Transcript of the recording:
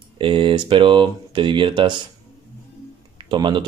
Espero te diviertas tomando.